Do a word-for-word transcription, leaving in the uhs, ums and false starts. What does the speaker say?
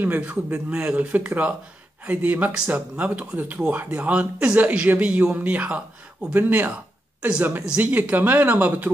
بتفوت بدماغ الفكرة هيدي مكسب، ما بتقعد تروح ضيعان إذا إيجابية ومنيحة وبناءة، إذا مأذية كمان ما بتروح.